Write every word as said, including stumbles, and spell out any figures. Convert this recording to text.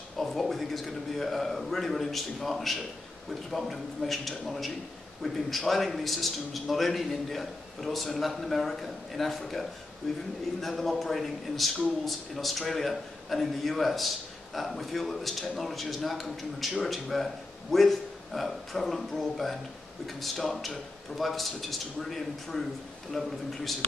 Of what we think is going to be a, a really, really interesting partnership with the Department of Information Technology. We've been trialing these systems not only in India, but also in Latin America, in Africa. We've even, even had them operating in schools in Australia and in the U S. Uh, we feel that this technology has now come to maturity where, with uh, prevalent broadband, we can start to provide facilities to really improve the level of inclusive.